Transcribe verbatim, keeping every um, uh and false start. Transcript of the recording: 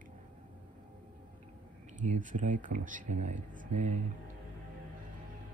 見えづらいかもしれないですね。